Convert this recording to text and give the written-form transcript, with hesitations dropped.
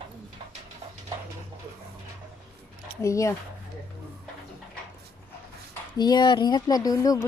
Iya. Iya, rehatlah dulu.